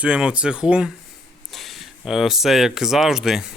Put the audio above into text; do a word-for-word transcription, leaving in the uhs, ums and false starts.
Працюємо в цеху. Е, Все як завжди.